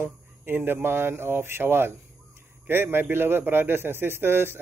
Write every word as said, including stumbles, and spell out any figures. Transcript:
In the month of Shawwal. Okay, my beloved brothers and sisters.